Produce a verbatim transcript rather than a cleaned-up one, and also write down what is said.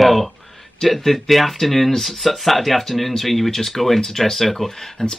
Oh, the, the afternoons, Saturday afternoons when you would just go into Dress Circle and